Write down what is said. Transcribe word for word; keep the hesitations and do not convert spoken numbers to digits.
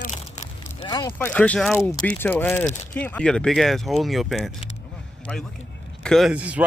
I don't fight. Christian, I will beat your ass. Kim, you got a big ass hole in your pants. Why you looking? Cause it's right.